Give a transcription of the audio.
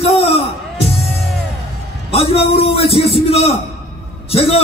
마지막으로 외치겠습니다. 제가.